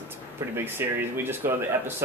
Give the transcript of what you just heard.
It's a pretty big series. We just go to the episode.